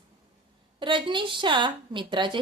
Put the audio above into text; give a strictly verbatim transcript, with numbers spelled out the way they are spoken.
रजनीशच्या मित्राचे.